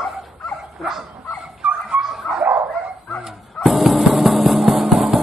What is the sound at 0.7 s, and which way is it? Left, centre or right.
Dog, centre.